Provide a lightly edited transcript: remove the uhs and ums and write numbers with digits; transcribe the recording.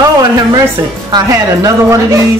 Lord have mercy. I had another one of these.